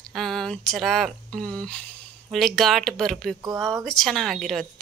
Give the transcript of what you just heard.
ಒಂಥರ ಒಳ್ಳೆ ಘಾಟು ಬರಬೇಕು, ಆವಾಗ ಚೆನ್ನಾಗಿರುತ್ತೆ.